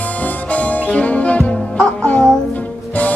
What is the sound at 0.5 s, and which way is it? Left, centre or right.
Music, left.